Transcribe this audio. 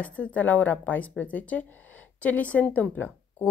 Astăzi, de la ora 14, Ce li se întâmplă? Cu